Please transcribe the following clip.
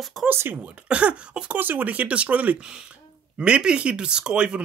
Of course he would. Of course he would. He could destroy the league. Maybe he'd score even